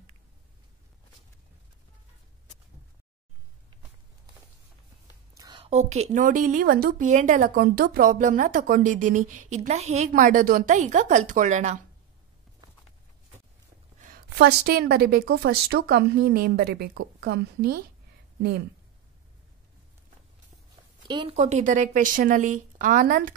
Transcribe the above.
Okay, ನೋಡಿ, ಇಲ್ಲಿ ಒಂದು P&L ಅಕೌಂಟ್ದು ಪ್ರಾಬ್ಲಮ್ನ ತಗೊಂಡಿದ್ದೀನಿ. ಇದನ್ನ ಹೇಗೆ ಮಾಡೋದು ಅಂತ ಈಗ ಕಲ್ತ್ಕೊಳ್ಳೋಣ. ಫಸ್ಟ್ ಏನು ಬರಿಬೇಕು? First company name ಬರಿಬೇಕು. ಕಂಪ್ನಿ ನೇಮ್ ಏನು ಕೊಟ್ಟಿದ್ದಾರೆ ಕ್ವೆಶನಲ್ಲಿ? ಆನಂದ್.